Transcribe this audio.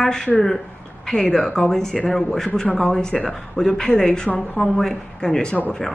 它是配的高跟鞋，但是我是不穿高跟鞋的，我就配了一双匡威，感觉效果非常。